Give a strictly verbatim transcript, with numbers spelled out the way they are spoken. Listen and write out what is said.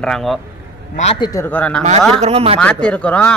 மாத்திட்டு இருக்கிறோம் நாங்க. மாத்தி இருக்கிறோங்க, மாத்தி மாத்தி இருக்கிறோம்.